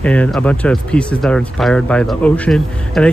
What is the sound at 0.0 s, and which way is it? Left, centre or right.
Speech, centre.